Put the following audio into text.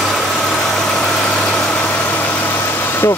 So